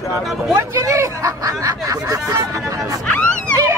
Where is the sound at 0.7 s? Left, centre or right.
Right.